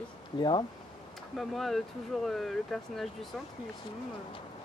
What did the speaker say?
Léa? Bah moi, toujours le personnage du centre, mais sinon.